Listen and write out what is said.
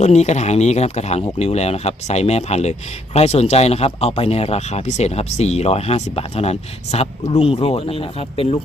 ต้นนี้กระถางนี้ครับกระถาง 6 นิ้วแล้วนะครับไซส์แม่พันธุ์เลย ใครสนใจนะครับเอาไปในราคาพิเศษนะครับ450 บาทเท่านั้นซับรุ่งโรจน์นะครับเป็นลูก